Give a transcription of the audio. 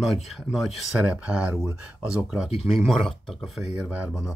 Nagy, nagy szerep hárul azokra, akik még maradtak a Fehérvárban.